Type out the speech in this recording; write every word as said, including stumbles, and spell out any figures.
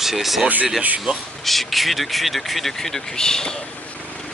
C'est un délire. Je suis mort. Je suis cuit de cuit de cuit de cuit de cuit.